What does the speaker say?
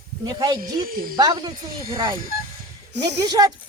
Нехай діти бавляться і грають, не біжать.